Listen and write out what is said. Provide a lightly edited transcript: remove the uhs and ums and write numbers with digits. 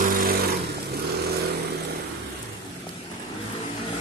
(no speech)